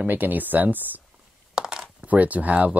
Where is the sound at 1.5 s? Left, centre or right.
Centre.